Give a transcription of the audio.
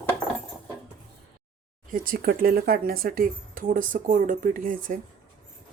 हे चिकटलेलं काढण्यासाठी थोडंसं कोरडं पीठ घ्यायचं आहे.